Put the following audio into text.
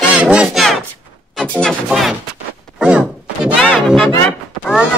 Hey, who's that? That's enough of that. Who? The guy, remember? All